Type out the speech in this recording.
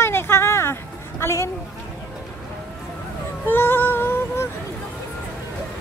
หน่อยค่ะอลิน ฮัลโหล。